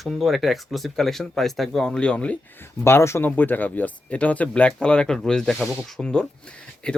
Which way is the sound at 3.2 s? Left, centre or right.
Left.